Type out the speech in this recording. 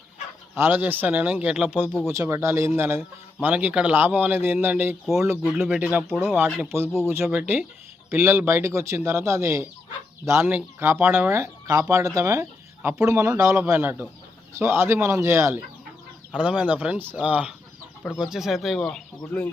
ఆలోచిస్తాను నేను ఇంకెట్లా పొదుపు కూర్చోబెట్టాలి ఏంది అనేది. మనకి ఇక్కడ లాభం అనేది ఏందండి, కోళ్ళు గుడ్లు పెట్టినప్పుడు వాటిని పొదుపు కూర్చోబెట్టి పిల్లలు బయటకు వచ్చిన తర్వాత అది దాన్ని కాపాడటమే అప్పుడు మనం డెవలప్ అయినట్టు. సో అది మనం చేయాలి. అర్థమైందా ఫ్రెండ్స్? ఇప్పటికి వచ్చేసి అయితే ఇగో గుడ్లు.